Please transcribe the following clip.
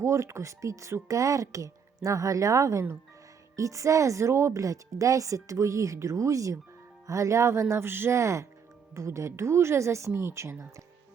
Гортку з-під цукерки на галявину, і це зроблять 10 твоїх друзів, галявина вже буде дуже засмічена.